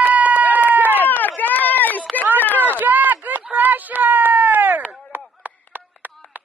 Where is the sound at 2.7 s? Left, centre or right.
Right.